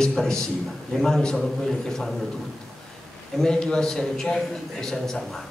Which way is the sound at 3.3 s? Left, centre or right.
Centre.